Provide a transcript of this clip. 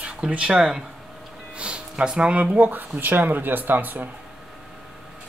Включаем основной блок, включаем радиостанцию.